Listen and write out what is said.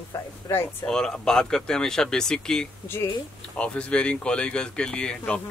Right sir. और बात करते हैं हमेशा बेसिक की जी, office wearing college girls के लिए,